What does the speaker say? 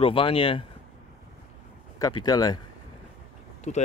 Murowanie, kapitele. Tutaj.